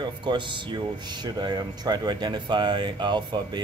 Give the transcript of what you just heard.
Of course, you should try to identify alpha, beta.